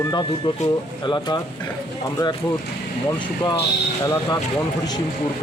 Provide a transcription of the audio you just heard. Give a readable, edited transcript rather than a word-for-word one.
বন্যা দুর্গত এলাকার আমরা এখন মনসুকা এলাকার বনহরিসিংপুর।